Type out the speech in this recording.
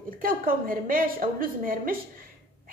الكاوكاو مهرمش او اللوز مهرمش.